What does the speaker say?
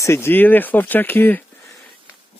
Сиділи хлопчаки.